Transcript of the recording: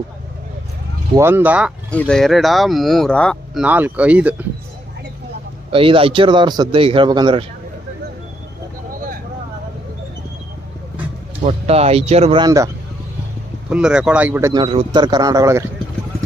ಒಂದ, ಇದು ಎರಡ, ಮೂರ, ನಾಲ್ಕು, ಐದು, ಐದು ಐಚರ್ದವ್ರು ಸದ್ಯ ಈಗ ಹೇಳ್ಬೇಕಂದ್ರೆ ರೀ. ಒಟ್ಟ ಐಚರ್ brand full record ಆಗಿಬಿಟ್ಟೈತೆ ನೋಡ್ರಿ ಉತ್ತರ ಕರ್ನಾಟಕ ಒಳಗೆ.